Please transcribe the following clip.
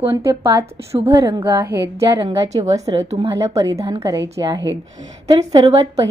कोणते 5 शुभ रंग आहेत ज्या रंगाचे वस्त्र तुम्हाला परिधान करायचे आहेत. तर सर्वात